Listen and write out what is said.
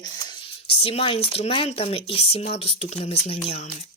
Всіма інструментами і всіма доступними знаннями.